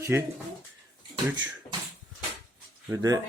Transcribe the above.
2, 3 ve de.